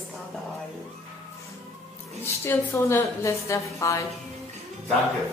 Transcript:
Die Stirnzone lässt er frei. Danke.